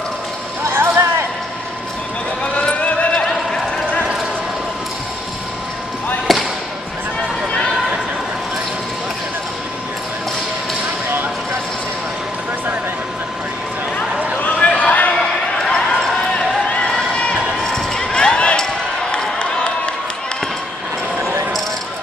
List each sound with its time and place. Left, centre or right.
0.7 s a sound: right
2.4 s run: left
6.3 s basketball bounce: centre
14.4 s run: left
15.9 s basketball bounce: centre
16.9 s crowd: centre
18.0 s basketball bounce: left
19.1 s a sound: left